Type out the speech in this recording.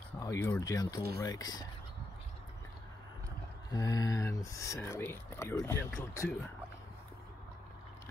Oh, you're gentle, Rex. And Sammy, you're gentle too.